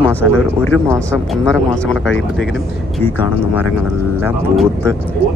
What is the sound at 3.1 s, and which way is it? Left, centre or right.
Speech, left.